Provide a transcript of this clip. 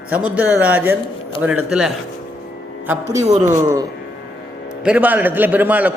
சமுத்திரராஜன் அவரிடத்துல அப்படி ஒரு பெருமாளிடத்துல பெருமாளை